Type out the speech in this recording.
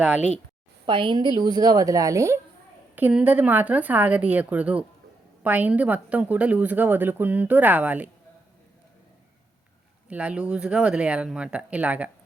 పైంది లూజుగా వదలాలి, కిందది మాత్రం సాగదీయకూడదు. పైంది మొత్తం కూడా లూజుగా వదులుకుంటూ రావాలి. ఇలా లూజుగా వదిలేయాలన్నమాట. ఇలాగా.